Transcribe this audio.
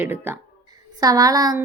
എടുക്കാം. സവാള.